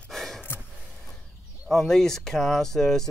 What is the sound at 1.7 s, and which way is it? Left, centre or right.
Speech, centre.